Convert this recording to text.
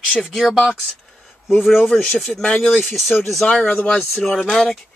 Shift gearbox. Move it over and shift it manually if you so desire. Otherwise, it's an automatic.